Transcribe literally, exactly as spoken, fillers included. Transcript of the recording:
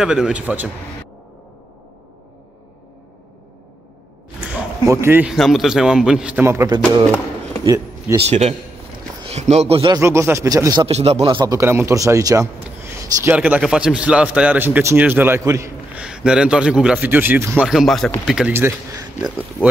Vedem noi ce facem. Ok, ne-am întors noi, oameni buni, suntem aproape de ieșire. No, considerați vlogul ăsta special de șapte sute de abonați faptul că ne-am întors aici. Și chiar că dacă facem și la asta iarăși încă cincizeci de like-uri, ne reîntoarcem cu grafitiuri și marcăm astea cu Pickle X D.